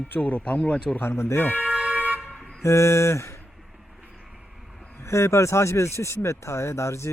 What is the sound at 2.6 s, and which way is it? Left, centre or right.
Speech, left.